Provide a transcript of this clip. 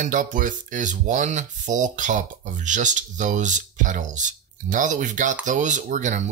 End up with is one full cup of just those petals. Now that we've got those, we're going to